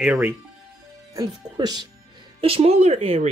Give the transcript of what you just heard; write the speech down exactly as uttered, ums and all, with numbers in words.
Area. And of course, a smaller area.